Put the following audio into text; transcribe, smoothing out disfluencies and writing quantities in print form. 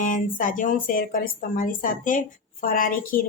આજે હું શેર કરીશ તમારી સાથે ફરારી ખીર.